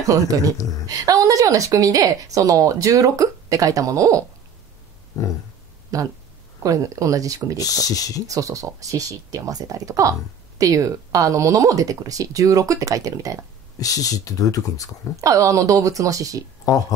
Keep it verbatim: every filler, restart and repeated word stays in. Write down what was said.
本当に。同じような仕組みで、そのじゅうろくって書いたものを、うん、なんこれ同じ仕組みでいくと。獅子？そうそうそう。獅子って読ませたりとか、うん、っていうあのものも出てくるし、じゅうろくって書いてるみたいな。獅子ってどういう時に使うの？あ、あの動物の獅子。あ、